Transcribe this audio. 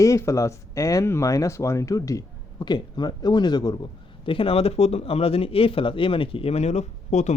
A plus n minus one into d. Okay, আমরা অনুযায়ী করবো। তো এখানে আমাদের প্রথম আমরা জানি এ প্লাস, এ মানে কি? এ মানে হলো প্রথম।